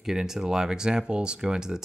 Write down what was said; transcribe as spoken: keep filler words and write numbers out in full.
Get into the live examples, go into the